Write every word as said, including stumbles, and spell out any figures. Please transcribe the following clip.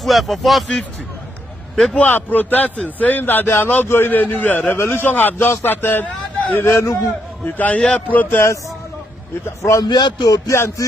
Fuel for four fifty. People are protesting, saying that they are not going anywhere. Revolution have just started in Enugu. You can hear protests you can, from here to P and T.